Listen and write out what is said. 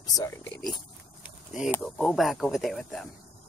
Sorry, baby. There you go. Go back over there with them.